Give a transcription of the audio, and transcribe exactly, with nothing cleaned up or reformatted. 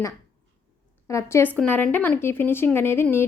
Rub చేసుకున్నారంటే మనకి finishing అనేది నీట్.